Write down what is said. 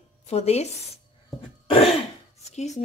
For this, excuse me.